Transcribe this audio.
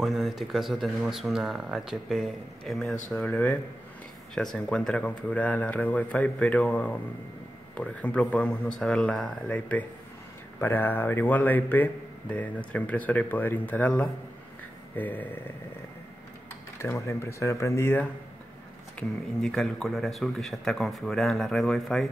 Bueno, en este caso tenemos una HP M12W, ya se encuentra configurada en la red Wi-Fi, pero por ejemplo podemos no saber la IP. Para averiguar la IP de nuestra impresora y poder instalarla, tenemos la impresora prendida que indica el color azul que ya está configurada en la red Wi-Fi.